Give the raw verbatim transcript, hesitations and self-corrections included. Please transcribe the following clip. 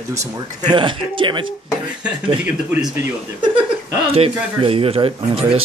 Do some work. Damn it. Make him to put his video up there. Oh, try first. Okay, Yeah, you gotta try it. I'm gonna try this.